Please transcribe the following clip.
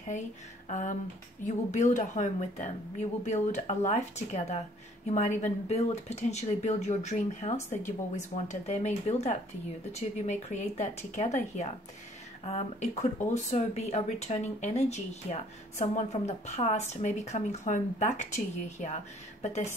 Okay, you will build a home with them. You will build a life together. You might even potentially build your dream house that you've always wanted. They may build that for you. The two of you may create that together here. It could also be a returning energy here. Someone from the past may be coming home back to you here, but they're